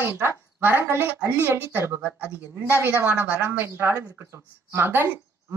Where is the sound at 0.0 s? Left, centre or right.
Right.